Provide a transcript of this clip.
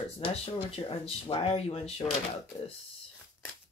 Not sure what you're unsure. Why are you unsure about this?